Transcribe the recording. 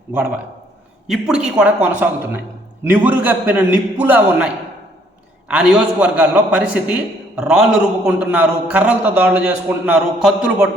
గొడవ ఇప్పటికీ కూడా కొనసాగుతున్నాయి. నివురుగప్పిన నిప్పులా ఉన్నాయి ఆ నియోజకవర్గాల్లో పరిస్థితి. రాళ్ళు రువ్వుకుంటున్నారు, కర్రలతో దాడులు చేసుకుంటున్నారు, కత్తులు.